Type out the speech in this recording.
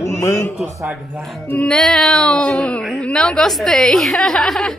O manto sagrado. Não, não gostei.